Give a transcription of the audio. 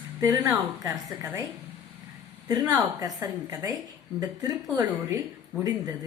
திருநாவுக்கரசு கதை, திருநாவுக்கரசரின் கதை இந்த திருப்புகலூரில் முடிந்தது.